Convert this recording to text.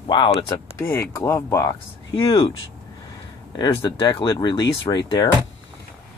Wow, that's a big glove box. Huge. There's the deck lid release right there.